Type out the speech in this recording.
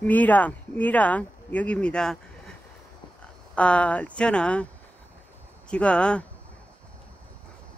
밀양 여기입니다. 아, 저는 지금.